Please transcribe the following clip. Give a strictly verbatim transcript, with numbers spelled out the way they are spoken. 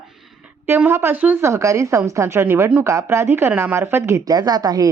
तेव्हापासून सहकारी संस्थांच्या निवडणुका प्राधिकरणामार्फत घेतल्या जात आहेत.